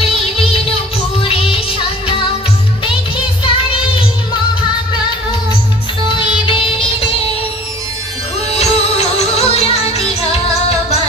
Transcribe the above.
ବିନୁ ପୁରେ ଛନ୍ଦ ଦେଖି ସାରି ମହାପ୍ରଭୁ ଶୋଇବେ ନିଦେ ଘୁଙ୍ଗୁରା ଦିହ।